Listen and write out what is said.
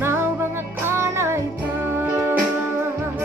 Nau bang a ka nai ta.